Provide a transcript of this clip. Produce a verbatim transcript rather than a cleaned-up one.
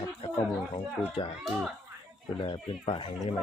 จากข้อมูลของครูจ่าที่ ดูแลพื้นป่าแห่งนี้มา